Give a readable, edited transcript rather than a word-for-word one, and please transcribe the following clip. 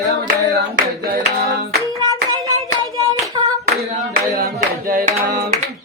Ram Jaya Ram Jaya Jaya Ram. Sriram Jaya Jaya Jaya Jaya Ram. Sriram Jaya Ram Jaya Jaya Ram.